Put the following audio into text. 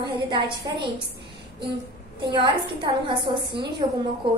Realidade diferentes. E tem horas que tá num raciocínio de alguma coisa.